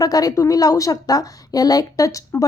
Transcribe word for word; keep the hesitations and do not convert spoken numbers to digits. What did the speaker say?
प्रकारे तुम्ही लावू शकता. याला एक टच.